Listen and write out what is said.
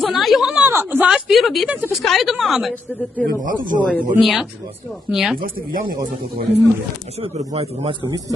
Вона його мама. Ваш співробітник не пускає до мами. Ви багато вжили алкоголю? Ні. Будь ласка. Ні. Від вас явний ознак алкогольного сп'яніння. А що ви перебуваєте в громадському місці?